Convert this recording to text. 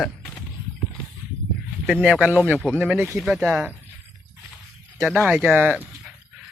เป็นแนวกันลมอย่างผมเนี่ยไม่ได้คิดว่าจะได้จะ